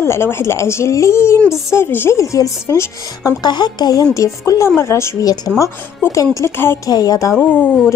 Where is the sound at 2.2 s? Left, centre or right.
Left.